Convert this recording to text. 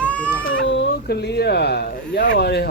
အိုးကလေးကရပါတယ်။